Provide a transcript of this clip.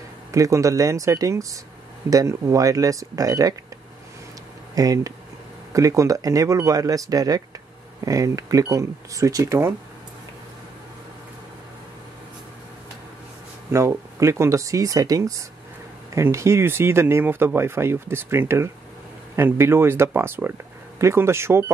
Click on the LAN settings, then wireless direct, and click on the enable wireless direct and click on switch it on. Now click on the C settings, and here you see the name of the Wi-Fi of this printer, and below is the password. Click on the show